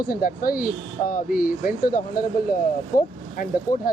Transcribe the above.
And that's why we went to the honorable court, and the court has.